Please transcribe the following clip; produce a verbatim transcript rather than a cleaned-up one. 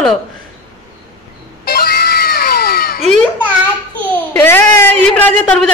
হলো। এ ইফরাজে তরমুজ।